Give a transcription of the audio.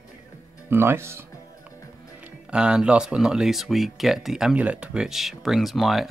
Nice. And last but not least, we get the amulet, which brings my